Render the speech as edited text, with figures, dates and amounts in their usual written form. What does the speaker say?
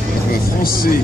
Le Français.